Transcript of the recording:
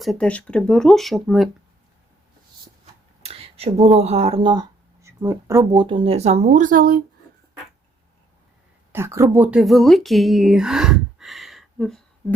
Це теж приберу, щоб було гарно, щоб ми роботу не замурзали. Так, роботи великі і